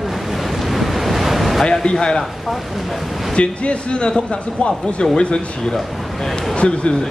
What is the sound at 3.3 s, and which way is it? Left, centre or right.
Speech, left.